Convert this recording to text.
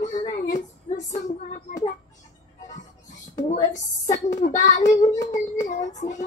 Dance for somebody. If somebody loves me.